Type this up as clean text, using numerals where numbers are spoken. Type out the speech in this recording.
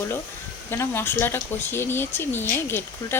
হলো। এখানে মশলাটা কষিয়ে নিয়েছি, নিয়ে ঘেটখুলটা।